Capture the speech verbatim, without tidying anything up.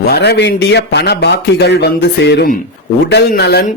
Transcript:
வரவேண்டிய பண பாக்கிகள் வந்து சேரும். உடல் நலன்.